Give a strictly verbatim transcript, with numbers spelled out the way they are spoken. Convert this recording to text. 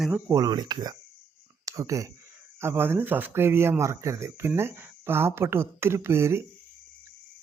നിങ്ങൾ കോൾ വിളിക്കുക. ഓക്കെ, അപ്പോൾ അതിന് സബ്സ്ക്രൈബ് ചെയ്യാൻ മറക്കരുത്. പിന്നെ പാവപ്പെട്ട ഒത്തിരി പേര്.